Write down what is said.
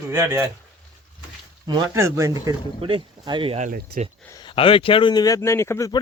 Ready યાર, motor બંધ કરવી પડે, આવી હાલત છે. હવે ખેડૂતની વેદનાની ખબર પડે.